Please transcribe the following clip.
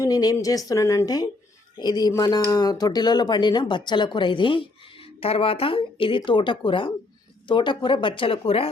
నేనేం చేస్తున్నానంటే ఇది మన తొట్టిలో పండిన బచ్చల కూర ఇది. తర్వాత ఇది తోటకూర బచ్చల కూర.